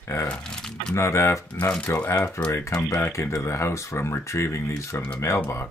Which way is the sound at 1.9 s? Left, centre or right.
Left.